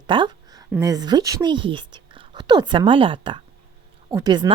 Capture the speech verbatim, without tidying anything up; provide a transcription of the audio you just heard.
Незвичний гість. Хто це, малята? Упізнали?